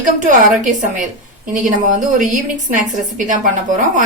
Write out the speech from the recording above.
Welcome to ஆரோக்கிய சமையல். இன்னைக்கு நம்ம வந்து ஒரு evening snacks recipe தான் பண்ண போறோம்.